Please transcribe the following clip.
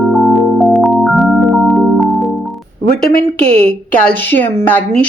Vitamin K, calcium, magnesium.